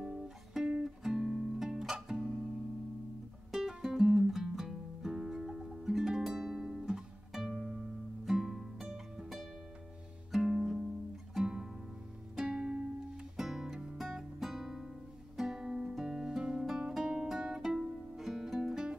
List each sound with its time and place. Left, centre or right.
0.6 s music: centre
3.5 s music: centre
13.4 s guitar: centre
15.3 s music: centre
15.9 s guitar: centre
17.7 s music: centre